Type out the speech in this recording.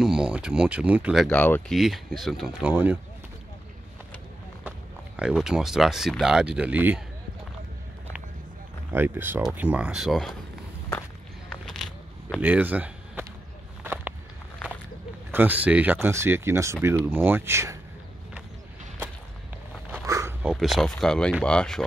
No monte, o monte é muito legal aqui em Santo Antônio. Aí eu vou te mostrar a cidade dali. Aí, pessoal, que massa, ó. Beleza? Cansei, já cansei aqui na subida do monte. Ó, o pessoal fica lá embaixo, ó.